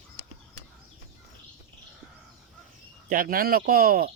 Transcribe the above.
จากนั้นเราก็